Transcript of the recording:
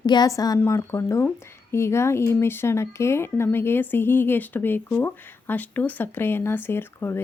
Gas on ಮಾಡಿಕೊಂಡು ಈಗ ಈ ಮಿಶ್ರಣಕ್ಕೆ ನಮಗೆ ಸಿಹಿಗೆ ಎಷ್ಟು ಬೇಕು ಅಷ್ಟು ಸಕ್ಕರೆಯನ್ನು ಸೇರಿಸ್ಕೊಳ್ಬೇಕು.